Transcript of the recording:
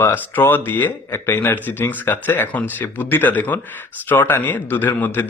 Straw দিয়ে একটা energy drinks খাচ্ছে। এখন সে বুদ্ধিটা দেখুন, স্ট্রটা নিয়ে দুধের মধ্যে।